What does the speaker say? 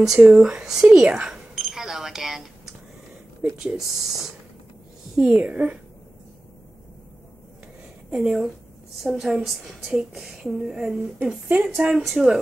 Into Cydia. Hello again. Which is here. And it'll sometimes take an infinite time to load.